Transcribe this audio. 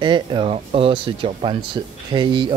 AL249班次 KE。